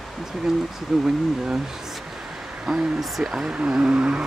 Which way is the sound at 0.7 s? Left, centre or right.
Centre.